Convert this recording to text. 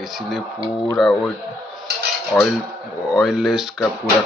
इसलिए पूरा ऑयललेस का पूरा।